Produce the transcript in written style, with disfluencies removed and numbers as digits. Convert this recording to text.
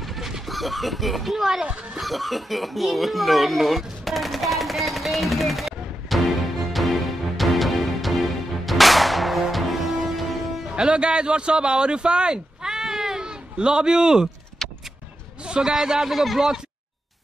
No, no. Hello guys, what's up? How are you? Fine? Love you. So guys, आजको blog.